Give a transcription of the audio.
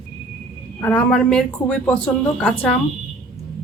আর আমার মেয়ের খুবই পছন্দ কাঁচা আম।